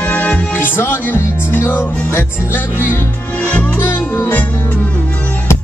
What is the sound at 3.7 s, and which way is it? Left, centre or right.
Music, left.